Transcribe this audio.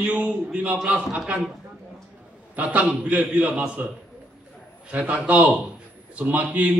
15 akan datang bila-bila masa. Saya tak tahu, semakin.